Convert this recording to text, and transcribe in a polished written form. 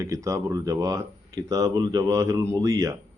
കിതാബുൽ ജവാഹിറുൽ മുളിയ.